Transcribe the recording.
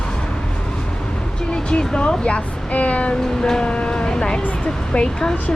Chili cheese dog. Yes, and next bacon chili.